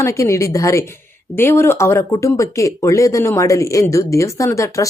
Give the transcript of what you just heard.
ನೀಡಿದ್ದಾರೆ. ದೇವರು ಅವರ ಕುಟುಂಬಕ್ಕೆ ಒಳ್ಳೆಯದನ್ನು ಮಾಡಲಿ ಎಂದು ದೇವಸ್ಥಾನದ ಟ್ರಸ್ಟ್.